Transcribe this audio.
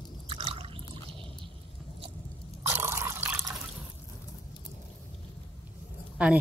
아니.